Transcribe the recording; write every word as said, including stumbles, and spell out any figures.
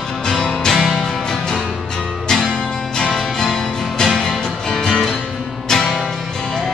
(no speech)